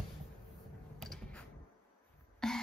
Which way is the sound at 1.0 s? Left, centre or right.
Centre.